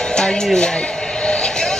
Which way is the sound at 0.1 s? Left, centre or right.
Centre.